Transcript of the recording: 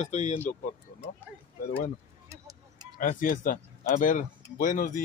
Estoy yendo corto, ¿no? Pero bueno, así está. A ver, buenos días.